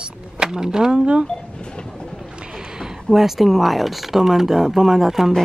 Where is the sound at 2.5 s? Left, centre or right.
Centre.